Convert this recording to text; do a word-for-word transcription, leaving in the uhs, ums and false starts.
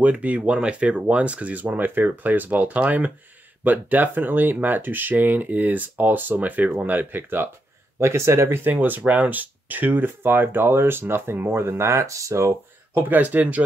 Would be one of my favorite ones because he's one of my favorite players of all time. But definitely Matt Duchene is also my favorite one that I picked up. Like I said, everything was around two to five dollars, nothing more than that. So hope you guys did enjoy.